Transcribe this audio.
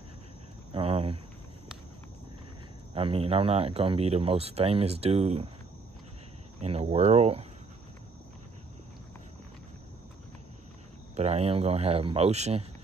I mean, I'm not gonna be the most famous dude in the world, but I am gonna have motion.